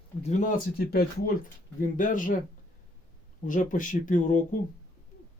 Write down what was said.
12,5 вольт він держить вже почти півроку.